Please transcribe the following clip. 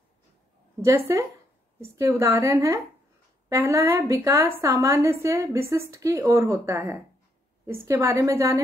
जैसे इसके उदाहरण है, पहला है विकास सामान्य से विशिष्ट की ओर होता है, इसके बारे में जाने।